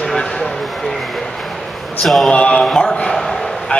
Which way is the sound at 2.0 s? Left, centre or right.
Centre.